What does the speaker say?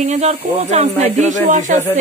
ভেঙে যাওয়ার কোনো চান্স নাই। Dish washer.